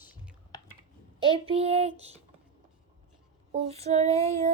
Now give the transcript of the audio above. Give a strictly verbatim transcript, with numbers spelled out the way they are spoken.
Epic, Ultra Rare.